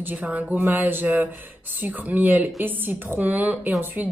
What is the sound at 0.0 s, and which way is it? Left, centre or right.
Speech, right.